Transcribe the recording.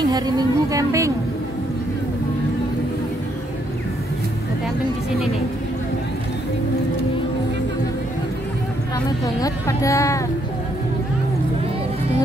Hari Minggu camping. Camping di sini nih. Ramai banget pada.